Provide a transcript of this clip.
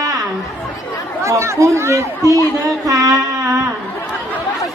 ขอบคุณ FC เด้อค่ะ